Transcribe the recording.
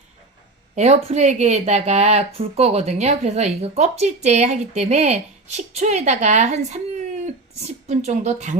에어프라이기에다가 굴 거거든요. 그래서 이거 껍질째 하기 때문에 식초에다가 한 30분 정도.